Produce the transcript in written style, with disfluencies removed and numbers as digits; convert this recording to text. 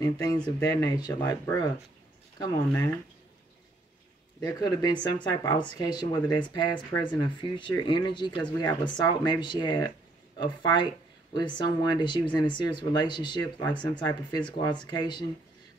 And things of that nature. Like, bruh, come on now. There could have been some type of altercation, whether that's past, present, or future energy, because we have assault. Maybe she had a fight with someone that she was in a serious relationship, like some type of physical altercation.